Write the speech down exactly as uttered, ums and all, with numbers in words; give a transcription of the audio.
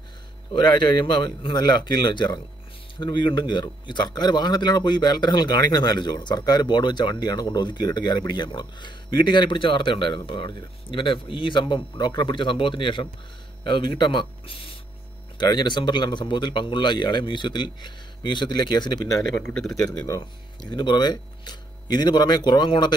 ഒരാഴ്ച കഴിയുമ്പോൾ അവൻ നല്ല വക്കീലിനെ വെച്ച് ഇറങ്ങും, അതിന് വീണ്ടും കയറും. ഈ സർക്കാർ വാഹനത്തിലാണ് പോയി ഈ വേലത്തരങ്ങൾ കാണിക്കണമെന്ന് ആലോചിച്ച് നോക്കണം. സർക്കാർ ബോർഡ് വെച്ച വണ്ടിയാണ് കൊണ്ട് ഒതുക്കിയിട്ട് കയറി പിടിക്കാൻ പോണത്. വീട്ടിൽ കയറി പിടിച്ച വാർത്തയുണ്ടായിരുന്നു ഇപ്പോൾ കാണിച്ചത്. ഇവൻ്റെ ഈ സംഭവം, ഡോക്ടറെ പിടിച്ച സംഭവത്തിന് ശേഷം അത് വീട്ടമ്മ കഴിഞ്ഞ ഡിസംബറിൽ നടന്ന സംഭവത്തിൽ പങ്കുള്ള ഇയാളെ മ്യൂസിയത്തിൽ മ്യൂസിയത്തിലെ കേസിന് പിന്നാലെ പെൺകുട്ടി തിരിച്ചറിഞ്ഞിരുന്നു. ഇതിന് പുറമെ ഇതിന് പുറമെ കുറവങ്കോണത്തെ